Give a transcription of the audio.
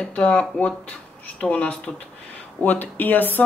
Это от, что у нас тут? От Essence.